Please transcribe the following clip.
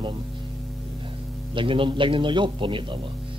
Lägger ni någon jobb på middagen, va?